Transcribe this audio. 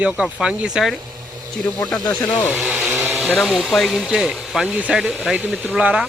ఇది ఒక ఫంగిసైడ్, చిరుపొట్ట దశలో మనం ఉపయోగించే ఫంగిసైడ్ రైతు మిత్రులారా.